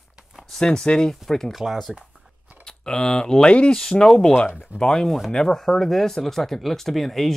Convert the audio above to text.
Sin City, freaking classic. Lady Snowblood, Volume 1. Never heard of this. It looks like it looks to be an Asian.